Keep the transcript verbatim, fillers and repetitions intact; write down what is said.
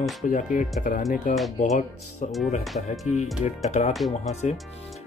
उस पर जाके टकराने का बहुत वो रहता है कि ये टकरा के वहाँ से।